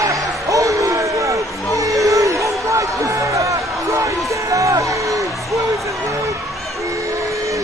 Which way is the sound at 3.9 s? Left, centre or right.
Right.